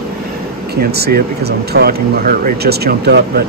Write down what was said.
Can't see it because I'm talking, my heart rate just jumped up, but